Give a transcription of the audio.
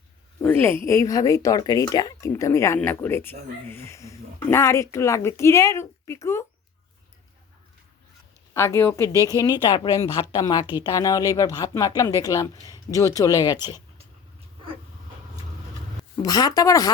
বুঝলে? এইভাবেই তরকারিটা কিন্তু আমি রান্না করেছি। না, আর একটু লাগবে। কী রে পিকু? আগে ওকে দেখে নিই, তারপরে আমি ভাতটা মাখি, তা না হলে এবার ভাত মাখলাম, দেখলাম যে ও চলে গেছে। ভাত আবার।